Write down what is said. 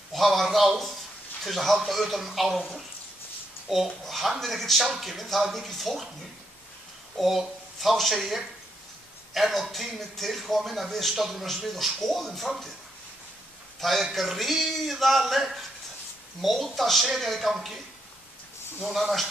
Og hafa ráð til þess að halda utan um árangur og hann er ekkert sjálfgefinn, það er mikil fórnun og þá segi ég, er þá tími til kominn að við stöldrum aðeins við og skoðum framtíðina. Það er gríðarlegt mótasería í gangi núna næstu.